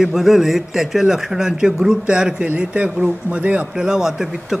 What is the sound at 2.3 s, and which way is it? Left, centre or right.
A man's voice, right.